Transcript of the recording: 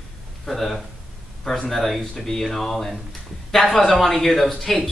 For the person that I used to be and all, and that's why I want to hear those tapes.